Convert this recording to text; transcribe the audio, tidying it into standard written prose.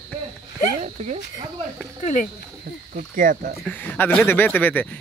ತುಲೆ. ಕುಕ್ಕಿ ಆತ. ಅದು ಬೇತೆ ಬೇತೆ ಬೇತೆ.